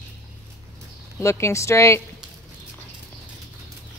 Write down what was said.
Looking straight.